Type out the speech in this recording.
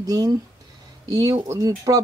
E o